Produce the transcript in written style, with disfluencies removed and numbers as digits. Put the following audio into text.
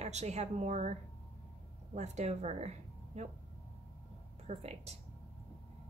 Actually have more left over. Nope. Perfect.